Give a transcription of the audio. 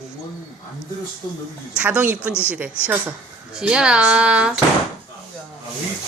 자동 이쁜 짓이래 쉬어서. 지연아.